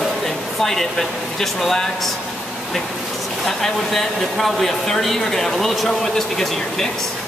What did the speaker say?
And fight it, but if you just relax, I would bet that probably a third of you are going to have a little trouble with this because of your kicks.